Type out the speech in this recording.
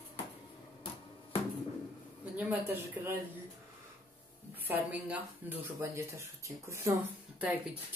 Będziemy też grali w Farminga. Dużo będzie też odcinków. No, tak jak widzicie.